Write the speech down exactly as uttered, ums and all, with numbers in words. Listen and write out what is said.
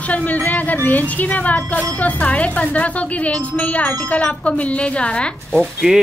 मिल रहे हैं। अगर रेंज की मैं बात करूँ तो साढ़े पंद्रह सौ की रेंज में ये आर्टिकल आपको मिलने जा रहा है। ओके।